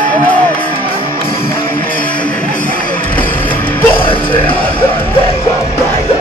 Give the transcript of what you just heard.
(no speech)